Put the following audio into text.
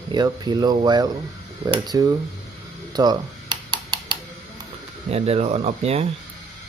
Yelp, Hilo, While, Where to, Tall. Ini adalah on off nya.